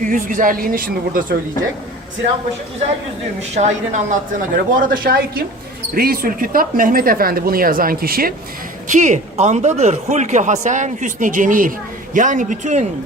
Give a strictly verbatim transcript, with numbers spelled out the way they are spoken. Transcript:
Yüz güzelliğini şimdi burada söyleyecek. Sinan Paşa güzel yüzlüymüş şairin anlattığına göre. Bu arada şair kim? Reisül Kütap Mehmet Efendi, bunu yazan kişi. Ki andadır hulkü hasen hüsnü cemil. Yani bütün